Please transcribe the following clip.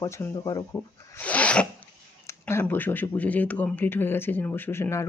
পছন্দ করো খুব। আর বসে বসে পুজো যেহেতু কমপ্লিট হয়ে গেছে, এই জন্য বসে বসে নাড়ু।